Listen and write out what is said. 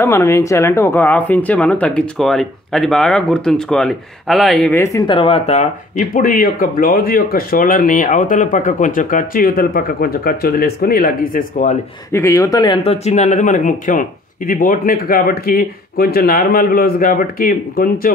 మనం ఏం చేయాలంటే ఒక హాఫ్ ఇంచే మనం తగ్గించుకోవాలి, అది బాగా గుర్తుంచుకోవాలి. అలా వేసిన తర్వాత ఇప్పుడు ఈ యొక్క బ్లౌజ్ యొక్క షోల్డర్ని అవతల పక్క కొంచెం ఖర్చు, యువతల పక్క కొంచెం ఖర్చు వదిలేసుకుని ఇలా గీసేసుకోవాలి. ఇక యువతలు ఎంత వచ్చింది అన్నది మనకు ముఖ్యం. ఇది బోట్ నెక్ కాబట్టి కొంచెం నార్మల్ బ్లౌజ్ కాబట్టి కొంచెం.